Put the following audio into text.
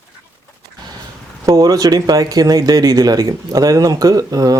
അപ്പോൾ ഓരോ ചെടിയും പാക്ക് ചെയ്യുന്ന ഇതേ രീതിയിലായിരിക്കും. അതായത് നമുക്ക്